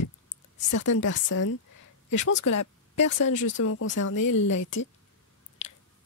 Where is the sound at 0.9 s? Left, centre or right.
Left.